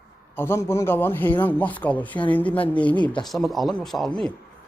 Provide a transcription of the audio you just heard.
Adam bunun qabağını heyran mat qalır ki, yəni indi mən neyniyim, dəstəmaz alım yoxsa almayım?